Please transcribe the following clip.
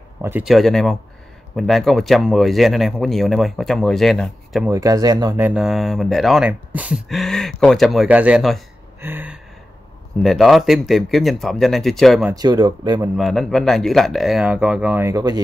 Mà chơi chơi cho anh em không? Mình đang có 110 gen thôi anh em, không có nhiều anh em ơi, có 110 gen à, 110k gen thôi nên mình để đó anh em. Có 110k gen thôi. Để đó tìm kiếm nhân phẩm cho anh em chơi chơi mà chưa được, đây mình mà vẫn đang giữ lại để coi coi có cái gì.